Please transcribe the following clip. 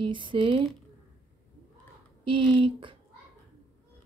ई से ईख।